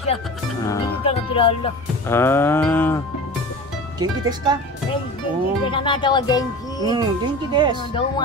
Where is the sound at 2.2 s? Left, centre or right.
Centre.